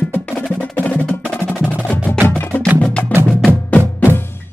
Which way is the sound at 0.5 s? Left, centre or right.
Centre.